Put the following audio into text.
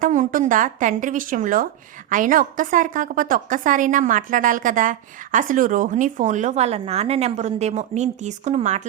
ఉంటుందా తండ్రి విషయంలో? అయినా ఒక్కసారి కాకపోతే ఒక్కసారైనా మాట్లాడాలి కదా. అసలు రోహిణి ఫోన్లో వాళ్ళ నాన్న నెంబర్ ఉందేమో, నేను తీసుకుని.